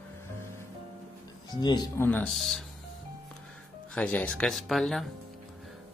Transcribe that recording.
Здесь у нас хозяйская спальня.